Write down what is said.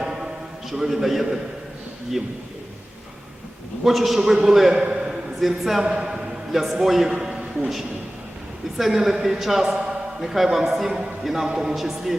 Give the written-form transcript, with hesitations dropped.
Що ви віддаєте їм. Хочу, щоб ви були зірцем для своїх учнів. І в цей нелегкий час нехай вам всім, і нам в тому числі,